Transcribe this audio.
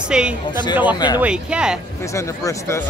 See them go up in the week, yeah. If it's in the Bristol.